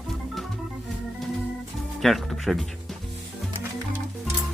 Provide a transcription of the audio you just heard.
Ciężko to przebić.